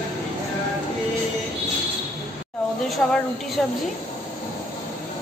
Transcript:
ওদের সবার রুটি সবজি।